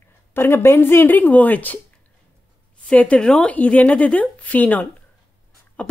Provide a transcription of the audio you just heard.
பாருங்கள், benzene ring OH சேர்த்துடுறோம். இது என்னது? இது ஃபீனால். அப்போ